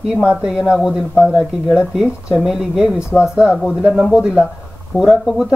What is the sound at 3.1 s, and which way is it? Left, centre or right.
Speech, left.